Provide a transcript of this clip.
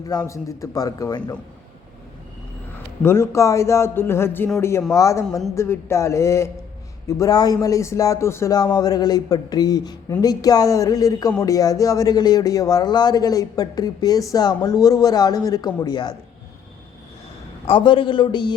நாம் சிந்தித்து பார்க்க வேண்டும். துல்காய்தா துல்ஹஜ்ஜினுடைய மாதம் வந்துவிட்டாலே இப்ராஹிம் அலைஹிஸ்ஸலாத்து வஸ்ஸலாம் அவர்களை பற்றி நினைக்காதவர்கள் இருக்க முடியாது. அவர்களுடைய வரலாறுகளை பற்றி பேசாமல் ஒருவராலும் இருக்க முடியாது. அவர்களுடைய